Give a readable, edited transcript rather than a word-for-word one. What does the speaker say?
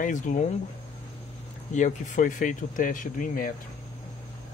Mais longo e é o que foi feito o teste do Inmetro.